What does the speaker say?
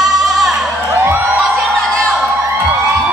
ขอเสียงหน่อยเร็ว